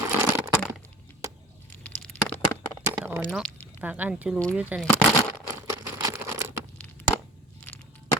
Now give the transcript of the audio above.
สะอ่อนเนาะปากอันจุรูอยู่จ้ะนี่